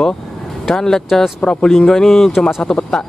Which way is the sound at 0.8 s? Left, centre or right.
Centre.